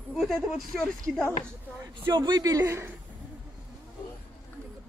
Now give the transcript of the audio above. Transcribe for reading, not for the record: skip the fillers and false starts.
Вот это вот все раскидало. Все выбили.